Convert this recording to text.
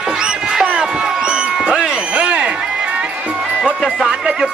ปั๊บ เฮ้ยเฮ้ย คชสารก็หยุด